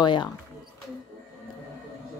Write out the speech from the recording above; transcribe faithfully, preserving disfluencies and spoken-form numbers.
거예요.